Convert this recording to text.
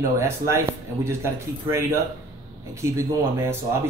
You know, that's life, and we just got to keep prayed up and keep it going, man. So I'll be